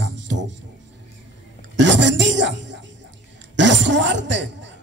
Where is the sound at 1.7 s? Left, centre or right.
Right.